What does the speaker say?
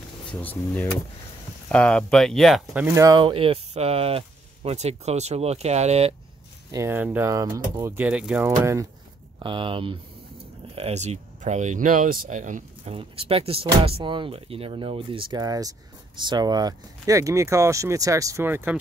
Feels new. But yeah, let me know if you want to take a closer look at it, and we'll get it going. As you probably notice, I don't expect this to last long, but you never know with these guys. So yeah, give me a call, shoot me a text if you want to come.